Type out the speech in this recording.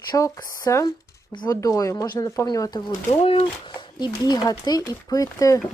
З водою. Можна наповнювати водою і бігати, і пити.